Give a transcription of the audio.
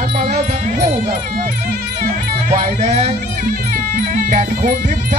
มาแล้วทั้งคู่ครับ ฝ่ายแดง แก่นคูณทิพย์